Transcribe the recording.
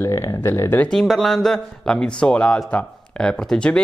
delle Timberland. La midsole alta protegge bene.